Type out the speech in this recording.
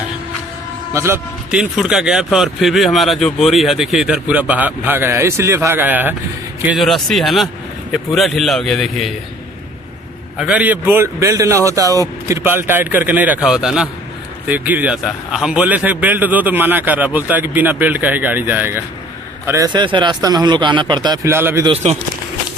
मतलब 3 फुट का गैप है और फिर भी हमारा जो बोरी है देखिए इधर पूरा भाग आया है। इसलिए भाग आया है कि ये जो रस्सी है ना ये पूरा ढीला हो गया। देखिए ये अगर ये बेल्ट ना होता, वो तिरपाल टाइट करके नहीं रखा होता ना, तो ये गिर जाता। हम बोले थे बेल्ट दो तो मना कर रहा, बोलता है कि बिना बेल्ट का ही गाड़ी जाएगा। और ऐसे ऐसे रास्ता में हम लोग आना पड़ता है। फिलहाल अभी दोस्तों।